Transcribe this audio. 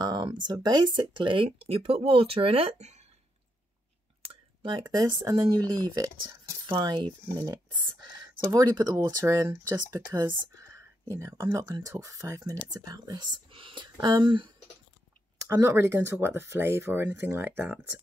So basically, you put water in it like this, and then you leave it for 5 minutes. So I've already put the water in just because, you know, I'm not going to talk for 5 minutes about this. I'm not really going to talk about the flavour or anything like that.